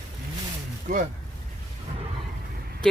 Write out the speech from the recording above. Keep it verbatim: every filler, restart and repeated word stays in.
Mm, good.